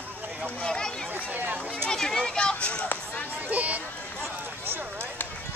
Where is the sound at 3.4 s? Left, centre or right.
Right.